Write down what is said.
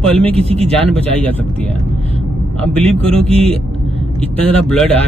पल में किसी की जान बचाई जा सकती है। आप बिलीव करो कि इतना ज़्यादा ब्लड आ